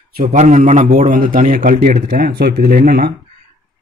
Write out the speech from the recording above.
So பாருங்க நண்பா, நான் போர்டு வந்து தனியாக கழட்டி எடுத்துட்டேன். ஸோ இப்போ இதில் என்னென்னா,